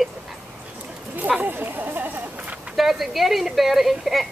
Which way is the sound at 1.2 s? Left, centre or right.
Right.